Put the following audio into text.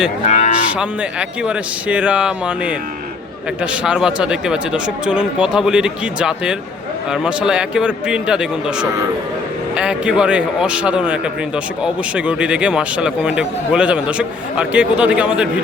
সামনে একেবারে সেরা মানের একটা ষাঁড় বাচ্চা দেখতে পাচ্ছি দর্শক। চলুন কথা বলি এটা কি জাতের। আর মার্শাল্লাহ একেবারে প্রিন্টটা দেখুন দর্শক, একেবারে অসাধারণ একটা প্রিন্ট দর্শক। অবশ্যই গরুটি দেখে মার্শাল্লাহ কমেন্টে বলে যাবেন দর্শক। আর কে কোথা থেকে আমাদের ভিডিও।